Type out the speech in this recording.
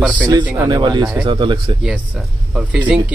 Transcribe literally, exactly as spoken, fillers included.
Sleeves आने वाली है इसके साथ अलग से। यस सर, और फिजिंग।